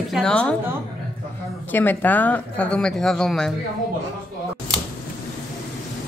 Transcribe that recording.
Και μετά θα δούμε τι θα δούμε.